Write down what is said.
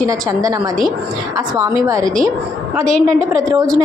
చందనం అది ఆ స్వామివారిది. అదేంటంటే ప్రతిరోజు.